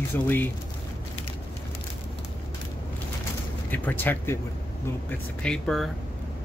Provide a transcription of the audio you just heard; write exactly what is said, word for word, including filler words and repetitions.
Easily. They protect it with little bits of paper.